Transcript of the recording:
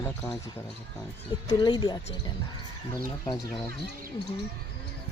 କାঁচি করা আছে, কাঁচি। তুলেই দেওয়া আছে এটা না। বললা কাঁচি করা আছে। হুম।